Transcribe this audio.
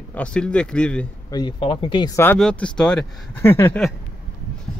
Auxílio declive. Aí, falar com quem sabe é outra história.